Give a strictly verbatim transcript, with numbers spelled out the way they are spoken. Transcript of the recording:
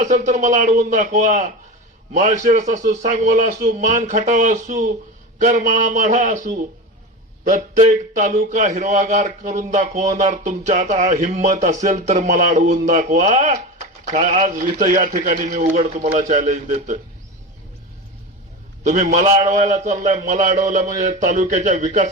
असेल तर मला अडवून दाखवा. माळशिरस असो, सांगोला असो, माण खटाव असो, करमाळा माढा असो, प्रत्येक तालुका हिरवागार करून दाखवणार. तुमच्या आता हिंमत असेल तर मला अडवून दाखवा. आज इथं या ठिकाणी मी उघड तुम्हाला चॅलेंज देतोय. तुम्ही मला अडवायला चाललाय, मला अडवलं म्हणजे तालुक्याच्या विकास.